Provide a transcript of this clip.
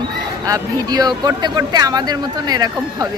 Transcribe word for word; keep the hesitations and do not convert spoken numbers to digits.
Video করতে করতে আমাদের মতন এরকম হবে।